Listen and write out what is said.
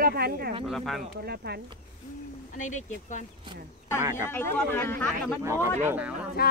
ละพันค่ะ คนละพัน คนละพัน อันนี้ได้เก็บก่อน มากับ ไอ้ตัวพันพักมัน หมอกับโลก ใช่